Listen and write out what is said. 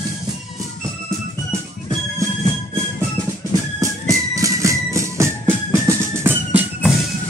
(no speech)